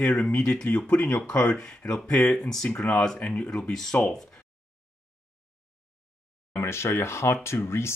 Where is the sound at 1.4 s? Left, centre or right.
Centre.